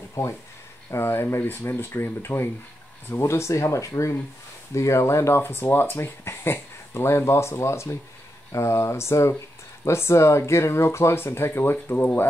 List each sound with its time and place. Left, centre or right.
0.2 s speech: left
0.8 s speech: left
1.7 s speech: left
3.2 s speech: left
5.4 s speech: left